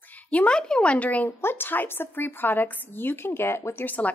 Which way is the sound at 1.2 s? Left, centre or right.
Left.